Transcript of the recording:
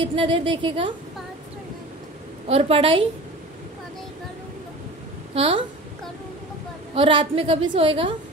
कितना देर देखेगा? 5 मिनट। और पढ़ाई? पढ़ाई करूँगा। हाँ? करूँगा पढ़ाई। और रात में कभी सोएगा?